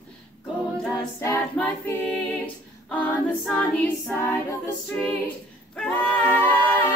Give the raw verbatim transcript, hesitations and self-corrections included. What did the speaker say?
Gold dust at my feet on the sunny side of the street.